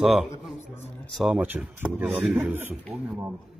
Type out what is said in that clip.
Sağ. Sağ maçı. Şunu geri alayım mı gözüksün. Olmuyor mu abi?